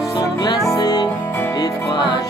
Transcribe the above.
Sont glacés et froids.